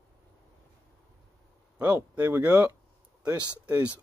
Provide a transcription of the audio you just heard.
Well, there we go. This is